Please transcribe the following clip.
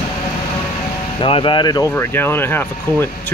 Now I've added over a gallon and a half of coolant to